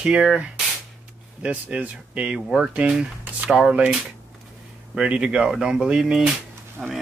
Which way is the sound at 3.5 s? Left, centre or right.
Centre.